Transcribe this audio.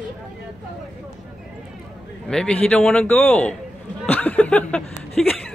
Maybe he don't want to go.